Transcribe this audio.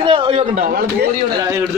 ഒഴിവാക്കണ്ട.